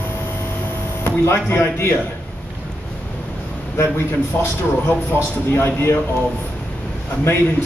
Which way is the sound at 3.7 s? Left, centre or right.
Left.